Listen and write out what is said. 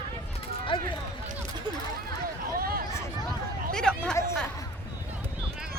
아이고. 때려. 아.